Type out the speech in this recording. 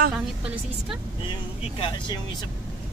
Pangit pala si Iska. Yung ika, siya yung isa.